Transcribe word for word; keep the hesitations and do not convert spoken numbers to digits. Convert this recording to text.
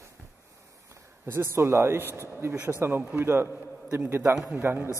Es ist so leicht, liebe Schwestern und Brüder, dem Gedankengang des